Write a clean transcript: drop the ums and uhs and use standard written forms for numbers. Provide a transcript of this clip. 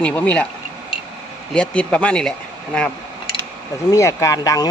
นี่บ่มีแล้ว เหลือติดประมาณนี้แหละนะครับ แต่ที่มีอาการดัง